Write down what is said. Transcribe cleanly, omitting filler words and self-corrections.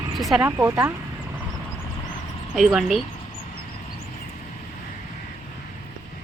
చూసారా పూత, ఇదిగోండి.